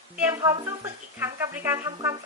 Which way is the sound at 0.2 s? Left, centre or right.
Centre.